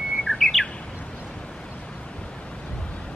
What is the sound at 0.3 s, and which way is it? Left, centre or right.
Bird, left.